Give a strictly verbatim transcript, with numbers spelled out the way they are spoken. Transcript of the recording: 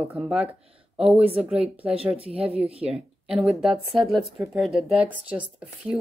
Welcome back. Always a great pleasure to have you here. And with that said, let's prepare the decks. Just a few.